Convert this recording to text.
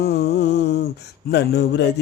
నన్ను.